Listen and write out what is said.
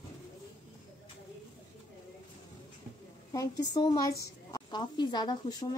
Thank you so much. काफ़ी ज़्यादा खुश हूँ मैं।